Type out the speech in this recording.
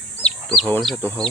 Tuhaw na siya, tuhaw.